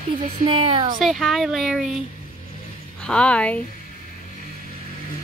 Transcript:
He's a snail. Say hi, Larry. Hi.